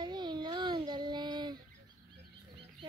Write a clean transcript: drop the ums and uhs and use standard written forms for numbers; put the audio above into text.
Ándale.